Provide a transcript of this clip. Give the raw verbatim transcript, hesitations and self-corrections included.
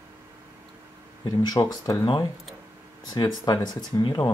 Ремешок стальной, цвет стали сатинирован.